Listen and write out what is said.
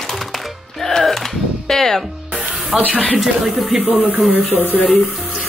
Bam. I'll try to do it like the people in the commercials. Ready?